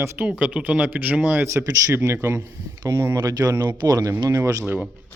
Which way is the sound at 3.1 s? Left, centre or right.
Right.